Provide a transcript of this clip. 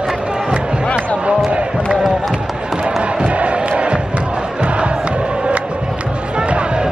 Masa bol.